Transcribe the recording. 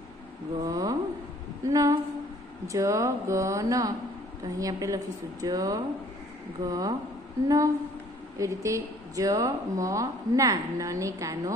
ગ ન, જ ગ ન. તો અહીં આપણે લખીશું જ ગ ન. એ રીતે જ મ ના, ન ને કાનો.